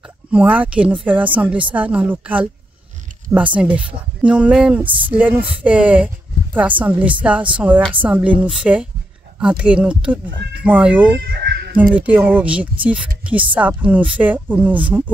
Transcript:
Mwa ke nou fè rasanble sa nan lokal Basen Bèf la. Nou menm, lè nou fè rasanble sa, se yon rasanble nou fè antre nou tout gwoupman yo, nou mete yon objektif, kisa pou nou fè o.